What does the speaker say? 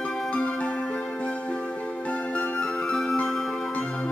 (no speech)